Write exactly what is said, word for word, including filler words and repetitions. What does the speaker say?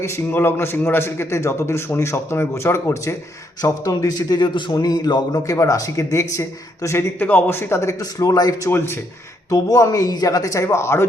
সিংহলগ্ন সিংহ রাশির ক্ষেত্রে যতদিন শনি সপ্তমে গোচর করছে, সপ্তম দৃষ্টিতে যেহেতু শনি লগ্নকে বা রাশিকে দেখছে, তো সেই দিক থেকে অবশ্যই তাদের একটু স্লো লাইফ চলছে। তবুও আমি এই জায়গাতে চাইবো আরও।